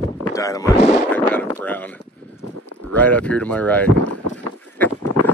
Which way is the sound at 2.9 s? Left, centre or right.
Centre.